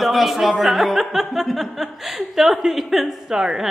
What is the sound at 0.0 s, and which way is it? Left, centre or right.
Speech, centre.